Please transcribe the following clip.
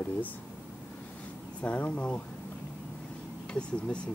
It is. So I don't know. This is missing.